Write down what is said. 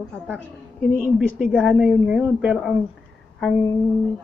Attacks. Iniimbestigahan na yun ngayon, pero ang